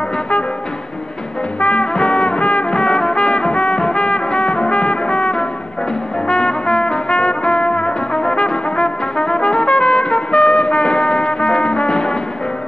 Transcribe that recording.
(no speech)